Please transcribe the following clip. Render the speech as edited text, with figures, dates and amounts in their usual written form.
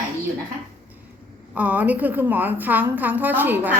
ดีอยู่นะคะ อ๋อ นี่คือหมอค้างท่อฉี่ไว้